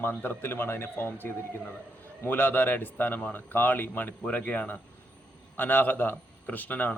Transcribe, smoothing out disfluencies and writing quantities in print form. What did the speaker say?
മന്ത്രത്തിലുമാണ് അതിനെ ഫോം ചെയ്തിരിക്കുന്നത്. മൂലാധാര അടിസ്ഥാനമാണ്. കാളി മണിപ്പൂരകയാണ്. അനാഹത കൃഷ്ണനാണ്.